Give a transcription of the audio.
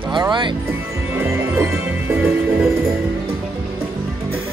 All right.